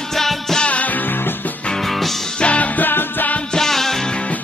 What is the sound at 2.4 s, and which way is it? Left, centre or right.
Music, left.